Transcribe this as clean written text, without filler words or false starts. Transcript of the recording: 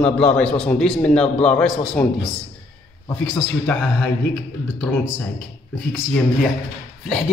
ب la rail 70، منا ب la rail 70. La fixation تاعها هاي ليك ب 35، مفيكسيه مليح في الحديد.